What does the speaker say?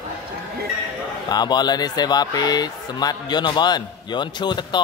បាទបលនេះសេវាពីស្មាត់យន្តបនយន្តឈូទឹកត។